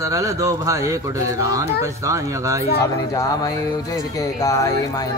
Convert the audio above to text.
सरल दो भाई कुटिल रान पछताई अघाई। अपनी जामई उचित के काई। मैं।